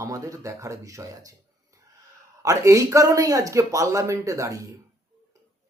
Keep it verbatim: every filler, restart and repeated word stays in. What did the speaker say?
আমাদের দেখার বিষয় আছে। আর এই কারণেই আজকে পার্লামেন্টে দাঁড়িয়ে।